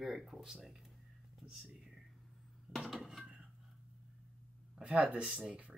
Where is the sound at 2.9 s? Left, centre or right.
Centre.